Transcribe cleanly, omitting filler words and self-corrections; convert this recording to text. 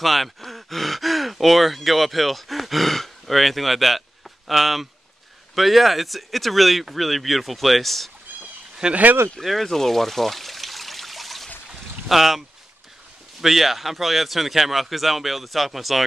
Climb or go uphill or anything like that. But yeah, it's a really, really beautiful place. And hey, look, there is a little waterfall. But yeah, I'm probably gonna have to turn the camera off because I won't be able to talk much longer.